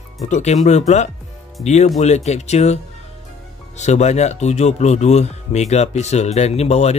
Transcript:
Untuk kamera pula, dia boleh capture sebanyak 72 megapiksel dan ni bawah dia.